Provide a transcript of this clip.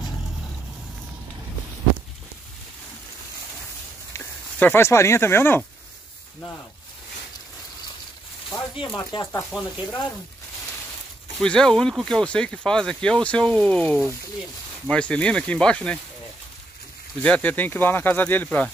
O senhor faz farinha também ou não? Não. Fazia, mas até as tafonas quebraram. Pois é, o único que eu sei que faz aqui é o seu Marcelino. Marcelino, aqui embaixo, né? É. Pois é, até tem que ir lá na casa dele pra...